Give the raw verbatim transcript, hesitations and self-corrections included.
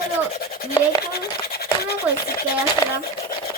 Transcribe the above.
위에 꾸, 꾸미고 있을게요, 그럼.